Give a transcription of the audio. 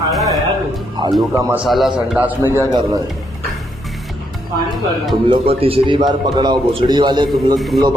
आलू का मसाला संडास में क्या कर रहा है? तुम लोग को तीसरी बार पकड़ाओ भोसड़ी वाले, तुम लोग।